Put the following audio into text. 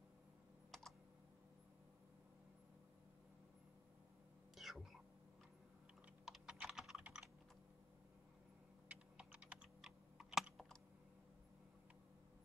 Шума.